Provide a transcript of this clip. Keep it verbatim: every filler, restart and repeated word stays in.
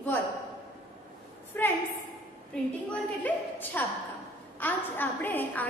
Work. Friends, printing work એટલે છાપકામ. આજ આપણે.